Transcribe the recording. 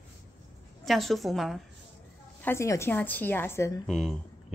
这样舒服吗？他是有听到气压声。嗯。